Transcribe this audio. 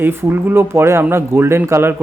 এই ফুলগুলো পরে আমরা গোল্ডেন কালার।